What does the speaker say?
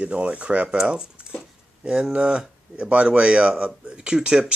Getting all that crap out. And by the way, Q-tips.